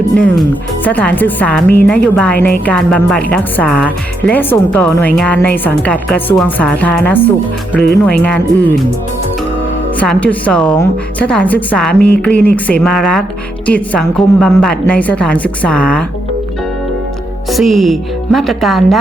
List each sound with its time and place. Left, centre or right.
0.9 s speech: centre
10.0 s speech: centre
11.9 s speech: left
12.2 s speech: centre
17.5 s speech: centre